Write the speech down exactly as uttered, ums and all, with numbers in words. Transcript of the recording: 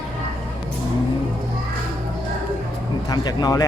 อืม ทำจากนอแรด